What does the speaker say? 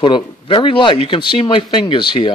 Put a very light, you can see my fingers here.